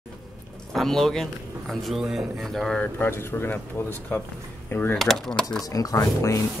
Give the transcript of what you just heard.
I'm Logan. I'm Julian, and our project, we're going to pull this cup and we're going to drop it onto this inclined plane.